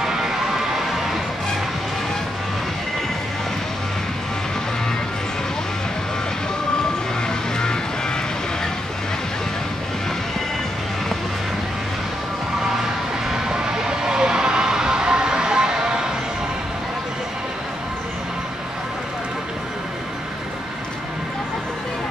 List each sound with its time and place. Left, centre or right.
0.0 s music: centre
7.2 s music: centre
13.3 s a sound: centre